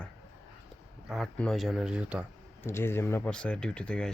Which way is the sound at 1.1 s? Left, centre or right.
Centre.